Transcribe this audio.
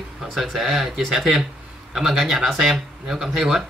Hoàng Sơn sẽ chia sẻ thêm. Cảm ơn cả nhà đã xem. Nếu cảm thấy hữu ích.